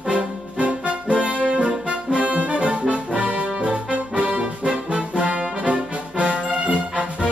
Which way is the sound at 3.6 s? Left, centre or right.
Right.